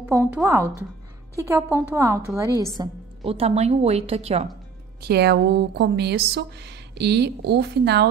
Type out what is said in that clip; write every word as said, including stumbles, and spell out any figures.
Ponto alto. O que que é o ponto alto, Larissa? O tamanho oito aqui, ó, que é o começo e o final.